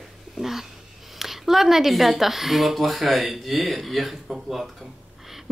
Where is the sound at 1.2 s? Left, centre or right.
Centre.